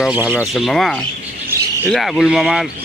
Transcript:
ভালো আছেন মামা? এই যে আবুল মামার।